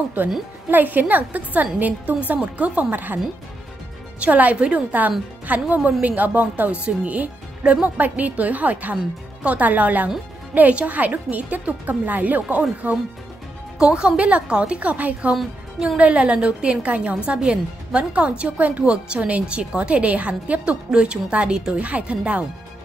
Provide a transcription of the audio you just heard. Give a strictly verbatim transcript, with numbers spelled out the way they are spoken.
Tuấn lại khiến nàng tức giận nên tung ra một cước vào mặt hắn. Trở lại với Đường Tam, hắn ngồi một mình ở bong tàu suy nghĩ, Đối Mộc Bạch đi tới hỏi thăm, cậu ta lo lắng để cho Hải Đức Nhĩ tiếp tục cầm lái liệu có ổn không? Cũng không biết là có thích hợp hay không, nhưng đây là lần đầu tiên cả nhóm ra biển, vẫn còn chưa quen thuộc cho nên chỉ có thể để hắn tiếp tục đưa chúng ta đi tới Hải Thần Đảo.